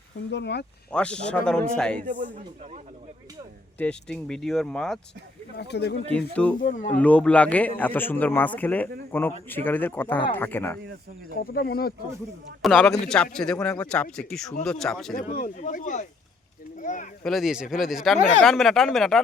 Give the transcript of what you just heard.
সুন্দর মাছ। অসাধারণ size, testing ভিডিওর মাছ। মাছটা দেখুন, কিন্তু লোভ লাগে, এত সুন্দর মাছ খেলে কোনো শিকারীদের কথা থাকে না। কতটা মনে হচ্ছে। আবার কিন্তু চাপছে, দেখুন একবার চাপছে, কি সুন্দর চাপছে দেখুন। ফেলে দিয়েছে, ফেলে দিয়েছে, টানবে না, টানবে না, টানবে না, টানবে।